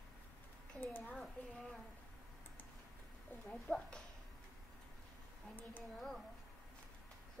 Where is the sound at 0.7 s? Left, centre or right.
Left.